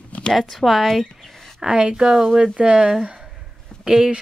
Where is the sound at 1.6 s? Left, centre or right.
Right.